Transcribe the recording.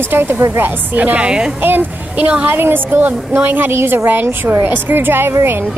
Start to progress, you know? And, you know, having the skill of knowing how to use a wrench or a screwdriver and